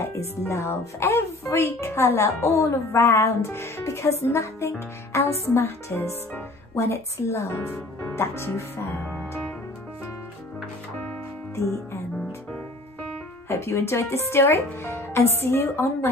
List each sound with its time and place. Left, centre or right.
0.0 s speech: left
11.5 s music: left
13.5 s speech: left